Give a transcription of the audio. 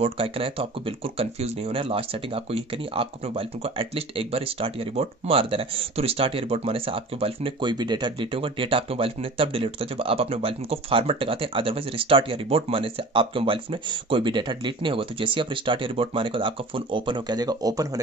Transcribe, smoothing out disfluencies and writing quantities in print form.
का आइकन है, तो आपको बिल्कुल कंफ्यूज नहीं होना है। लास्ट सेटिंग आपको यही करनी है, आपको अपने मोबाइल फोन को एटलीस्ट एक बार रिस्टार्ट या रिबूट मार देना है। तो रिस्टार्ट या रिबूट मारने से आपके मोबाइल फोन में कोई भी डेटा डिलीट होगा। डेटा आपके मोबाइल फोन में तब डिलीट होता है जब आप अपने मोबाइल फोन को फॉर्मेट लगाते हैं, अदरवाइज रिस्टार्ट या रिबूट मारने से आपके मोबाइल फोन में कोई भी डेटा डिलीट नहीं होगा। तो जैसे ही आप रिस्टार्ट या रिबूट मारने के बाद आपका फोन ओपन होकर आ जाएगा। ओपन होने